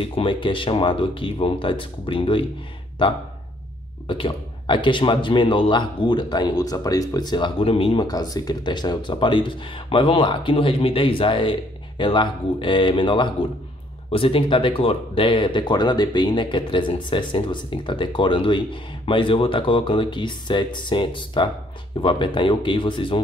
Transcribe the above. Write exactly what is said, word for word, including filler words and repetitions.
Como é que é chamado aqui, vamos tá descobrindo aí, tá? Aqui, ó. Aqui é chamado de menor largura, tá? Em outros aparelhos pode ser largura mínima, caso você queira testar em outros aparelhos. Mas vamos lá, aqui no Redmi dez A é, é, largo, é menor largura. Você tem que tá decor-, de-, decorando a D P I, né? Que é trezentos e sessenta, você tem que tá decorando aí. Mas eu vou tá colocando aqui setecentos, tá? Eu vou apertar em OK e vocês vão